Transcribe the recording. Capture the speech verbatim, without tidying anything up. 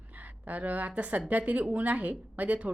तर आता सध्या तरी ऊन आहे, मध्ये थोडं.